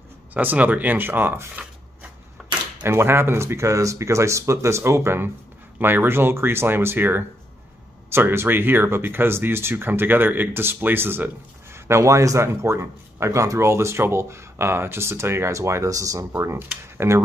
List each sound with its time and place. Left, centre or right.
0.3 s speech: right
2.9 s a man's voice: right
11.9 s a man's voice: right
16.3 s a man's voice: right